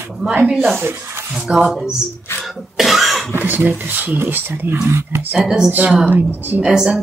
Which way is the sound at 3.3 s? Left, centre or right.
Right.